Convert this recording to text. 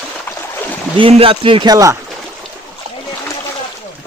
দিন রাত্রির খেলা।